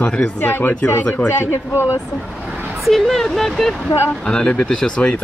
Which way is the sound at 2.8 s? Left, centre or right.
Centre.